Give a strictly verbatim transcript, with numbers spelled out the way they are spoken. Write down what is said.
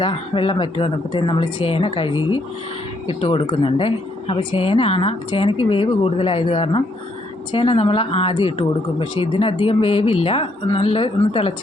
വെള്ളം വറ്റി വന്നപ്പോഴത്തേക്കും നമ്മൾ ചേന കഴുകി ഇട്ട് കൊടുക്കുന്നുണ്ട്. അപ്പോൾ ചേനയാണ്, ചേനയ്ക്ക് വേവ് കൂടുതലായത് കാരണം ചേന നമ്മൾ ആദ്യം ഇട്ട് കൊടുക്കും. പക്ഷേ ഇതിനധികം വേവില്ല, നല്ല ഒന്ന് തിളച്ച്.